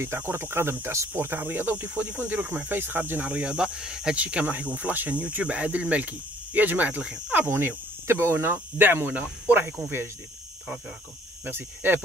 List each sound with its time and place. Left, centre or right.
0.0 s speech: right
1.4 s speech: right
7.0 s speech: centre
7.4 s speech: right
11.4 s speech: right